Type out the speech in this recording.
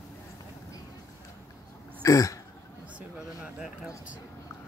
Let's see whether or not that helps.